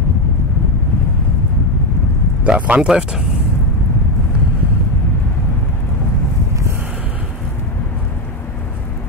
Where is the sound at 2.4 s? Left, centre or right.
Right.